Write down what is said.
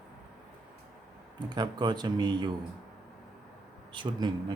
นะครับก็จะมีอยู่ ชุดหนึ่งนะ